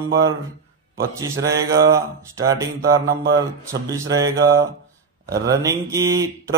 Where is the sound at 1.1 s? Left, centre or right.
Centre.